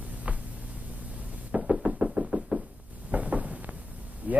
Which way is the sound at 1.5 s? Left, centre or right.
Right.